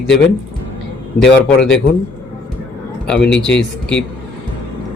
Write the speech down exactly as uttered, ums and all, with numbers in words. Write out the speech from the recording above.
দেবেন। দেওয়ার পরে দেখুন, আমি নিচে স্কিপ।